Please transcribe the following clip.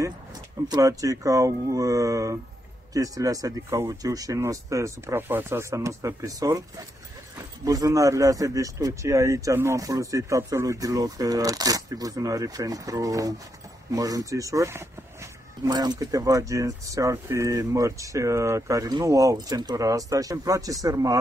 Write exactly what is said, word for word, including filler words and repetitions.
Îmi place că au uh, chestiile astea de cauciuc și nu stă suprafața asta, nu stă pe sol. Buzunarele astea de ștuci aici nu am folosit absolut deloc aceste buzunare pentru mărunțișuri. Mai am câteva jeans și alte mărci care nu au centura asta și îmi place sârma.